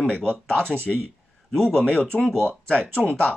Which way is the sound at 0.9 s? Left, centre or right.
Centre.